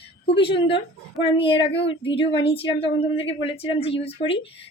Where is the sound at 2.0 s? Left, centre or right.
Left.